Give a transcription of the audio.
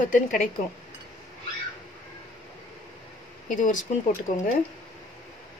கிடைக்கும். இது ஒரு ஸ்பூன் போட்டுக்கோங்க.